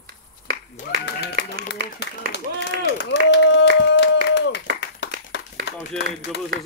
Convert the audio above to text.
Doufám, že kdo byl ze